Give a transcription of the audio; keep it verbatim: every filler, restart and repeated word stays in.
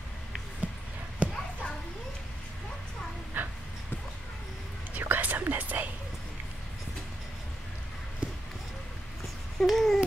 You got something to say?